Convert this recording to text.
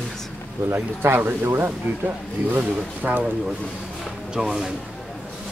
लागि चारवटा, एउटा दुईवटा, एउटा दुईवटा, चारवटा यो जवान लाइन।